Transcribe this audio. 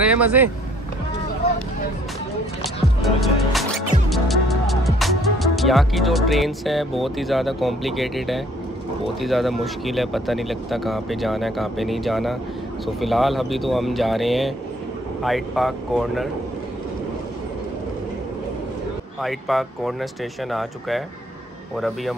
रहे हैं मज़े। यहाँ की जो ट्रेन्स है बहुत ही ज़्यादा कॉम्प्लिकेटेड है, बहुत ही ज़्यादा मुश्किल है, पता नहीं लगता कहाँ पे जाना है कहाँ पे नहीं जाना। सो फ़िलहाल अभी तो हम जा रहे हैं Hyde Park corner. Hyde Park corner station आ चुका है और अभी हम।